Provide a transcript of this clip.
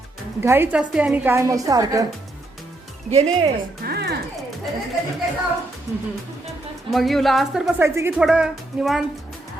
घाईच असते आणि काय मग सारखं गेले. मग येऊला आज तर बसायचं की थोडं निवांत.